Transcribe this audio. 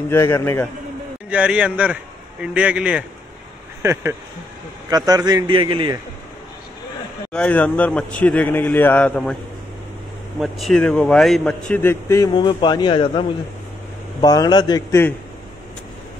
Enjoy करने का। जा रही है अंदर इंडिया के लिए, कतर से इंडिया के लिए। गाइस अंदर मच्छी देखने के लिए आया था मैं। मच्छी देखो भाई, मच्छी देखते ही मुंह में पानी आ जाता मुझे, बांगड़ा देखते ही।